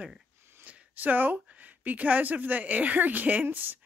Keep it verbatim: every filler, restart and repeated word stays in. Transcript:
So, because of the arrogance